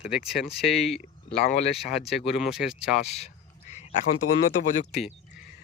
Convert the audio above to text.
তো দেখছেন সেই লাঙলের সাহায্যে গরু মোষের চাষ। এখন তো উন্নত প্রযুক্তি।